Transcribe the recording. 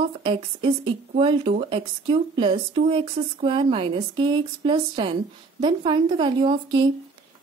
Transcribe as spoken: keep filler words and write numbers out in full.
Of x is equal to x cube plus two x square minus kx plus ten, then find the value of k.